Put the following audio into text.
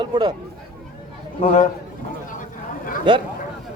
पुढं. धर.